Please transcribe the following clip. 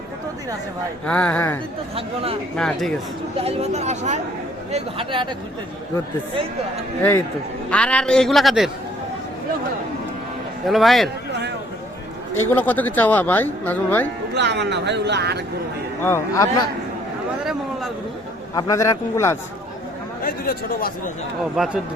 কতদিন আছে ভাই? হ্যাঁ হ্যাঁ। তো থাকবো না। না, ঠিক আছে। ডাল ভাতের আশায় এই হাটে হাটে ঘুরতেছি। ঘুরতেছি। এই তো। এই তো। আর আর এগুলা কাদের? এগুলো ভাইয়ের? এগুলো কত কি চাওয়া ভাই, নাজমুল ভাই? ওগুলো আমার না ভাই, ওগুলো আরেক গরু ভাই। ও, আপনার আমাদের মহল্লার গরু। আপনাদের আর কোনগুলো আছে? এই দুটো ছোট বাছুর আছে। ও, বাছুর।